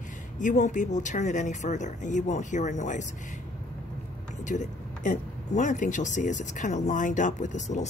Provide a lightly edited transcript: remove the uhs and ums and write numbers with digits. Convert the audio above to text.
You won't be able to turn it any further and you won't hear a noise. Do it. And one of the things you'll see is it's kind of lined up with this little